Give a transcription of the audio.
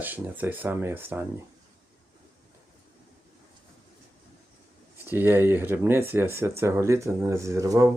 Цей самий останній. З тієї грибниці я все цього літа не зірвав.